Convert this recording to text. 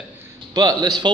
But let's